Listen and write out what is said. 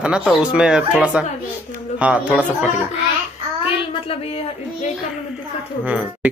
था ना, तो उसमें थोड़ा सा, हाँ थोड़ा सा फट गया। मतलब ये करने में दिक्कत हो गई।